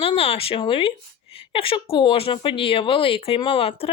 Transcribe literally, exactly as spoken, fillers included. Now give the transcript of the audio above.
На нашій голові, якщо кожна подія велика і мала.